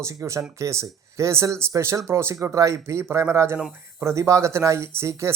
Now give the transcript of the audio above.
Prosecution കേസിൽ special പ്രോസിക്യൂട്ടറായി P പ്രേമരാജനും പ്രതിഭാഗത്തിനായി CK.